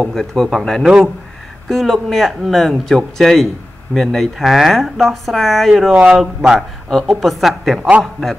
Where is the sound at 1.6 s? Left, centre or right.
Centre.